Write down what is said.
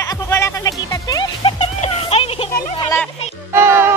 Ako wala kang nakita, te. Ay, meron pala.